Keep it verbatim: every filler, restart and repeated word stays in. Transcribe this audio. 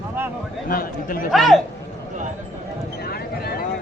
ఇతరులకు.